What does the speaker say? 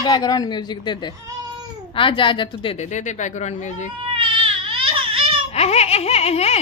Background music दे दे। आजा आजा, तू दे दे, दे दे बैकग्राउंड म्यूजिक। अहे अहे अहे।